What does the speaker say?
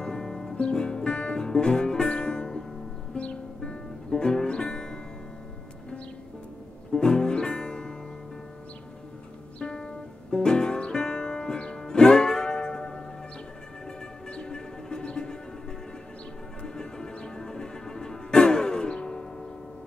(no speech)